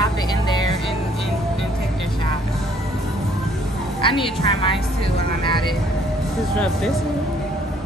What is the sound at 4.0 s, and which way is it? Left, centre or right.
Speech, centre.